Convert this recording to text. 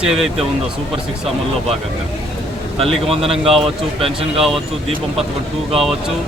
ఏదైతే ఉందో సూపర్ 6 అమల్లో భాగంగా తల్లికి వందనం కావచ్చు, పెన్షన్ కావచ్చు, దీపం పథకం 2 కావచ్చు.